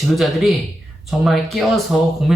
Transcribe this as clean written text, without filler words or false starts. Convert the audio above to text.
지도자들이 정말 깨어서 국민.